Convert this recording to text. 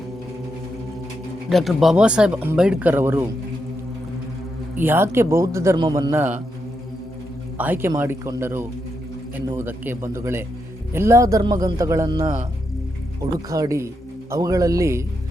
Doctor Baba Saheb Ambedkar ಅವರು ಯಾಕೆ ಬೌದ್ಧ ಧರ್ಮವನ್ನು ಆಯ್ಕೆ ಮಾಡಿಕೊಂಡರು ಎನ್ನುವುದಕ್ಕೆ ಬಂಧುಗಳೇ, ಎಲ್ಲ ಧರ್ಮಗ್ರಂಥಗಳನ್ನು ಹುಡುಕಾಡಿ ಅವುಗಳಲ್ಲಿ.